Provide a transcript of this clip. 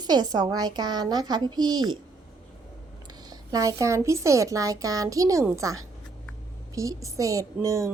เศษ 2 รายการนะคะพี่ๆรายการพิเศษรายการที่ 1จ้ะ พิเศษ